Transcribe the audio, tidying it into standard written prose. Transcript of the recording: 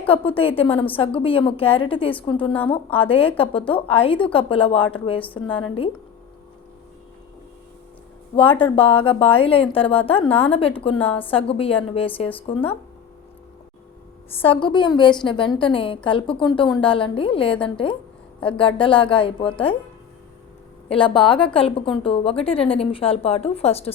కప్పుతో అయితే మనం సగ్గుబియ్యము క్యారెట్ తీసుకుంటున్నామో అదే కప్పుతో 5 కప్పుల వాటర్ వేస్తున్నానండి. వాటర్ బాగా బాయిల్ అయిన తర్వాత నానబెట్టుకున్న సగ్గుబియ్యాన్ని వేసేసుకుందాం. సగ్గుబియ్యం వేసిన వెంటనే కలుపుకుంటూ ఉండాలండి, లేదంటే గడ్డలాగా అయిపోతాయి. ఇలా బాగా కలుపుకుంటూ 1-2 నిమిషాల పాటు ఫస్ట్.